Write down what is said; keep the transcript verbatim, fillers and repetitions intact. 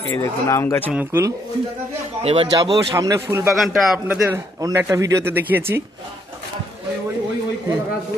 এই দেখুন আম গাছে মুকুল। এবার যাব সামনে ফুল বাগানটা আপনাদের অন্য একটা ভিডিওতে দেখিয়েছি।